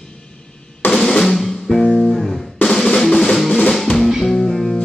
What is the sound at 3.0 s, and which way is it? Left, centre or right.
Music, centre.